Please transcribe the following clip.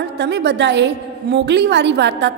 તમે બધાએ મોગલીવાળી વાર્તા.